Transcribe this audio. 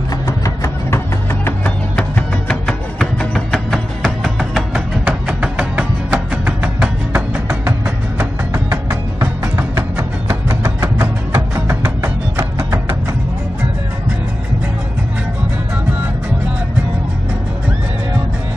(no speech)